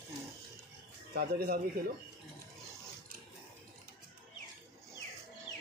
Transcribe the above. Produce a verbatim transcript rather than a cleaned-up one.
चाचा के साथ भी खेलो।